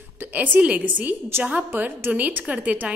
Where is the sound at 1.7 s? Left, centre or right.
Right.